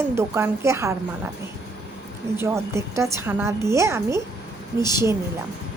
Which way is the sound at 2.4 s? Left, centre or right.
Centre.